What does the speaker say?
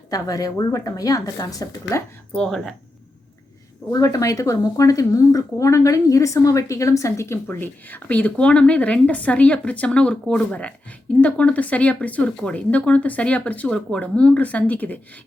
தவறு. உள்வட்ட மையம் அந்த கான்செப்டுக்குள்ளே போகலை. உள்வட்ட மையத்துக்கு ஒரு முக்கோணத்தின் மூன்று கோணங்களின் இரு சமவெட்டிகளும் சந்திக்கும் புள்ளி. அப்போ இது கோணம்னா இது ரெண்டை சரியாக பிரித்தோம்னா ஒரு கோடு வர, இந்த கோணத்தை சரியாக பிரித்து ஒரு கோடு, இந்த கோணத்தை சரியாக பிரித்து ஒரு கோடு, மூன்று சந்திக்குது.